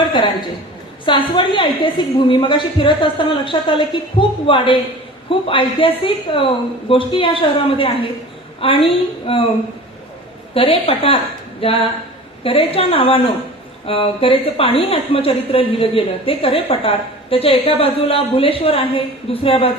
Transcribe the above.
सासवडकरांचे. सासवड ही ऐतिहासिक भूमी. मगाशी फिरत असताना लक्षात आलं की खूप वाडे, खूप ऐतिहासिक गोष्टी या शहरामध्ये आहेत. आणि करे पठार, ज्या करेच्या नावानं करेचं पाणी हे आत्मचरित्र लिहिलं गेलं, ते करे पठार, त्याच्या एका बाजूला भुलेश्वर आहे, दुसऱ्या बाजूला.